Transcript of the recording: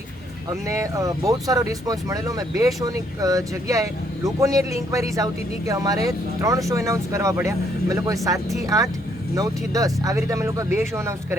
અમને બહુ જ સારો રિસ્પોન્સ મળેલો. અમે બે શોની જગ્યાએ લોકોની એટલી ઇન્ક્વાયરીઝ આવતી હતી કે અમારે ત્રણ શો એનાઉન્સ કરવા પડ્યા. અમે લોકોએ 7થી 8, 9થી 10, આવી રીતે અમે લોકોએ બે શો અનાઉન્સ કર્યા.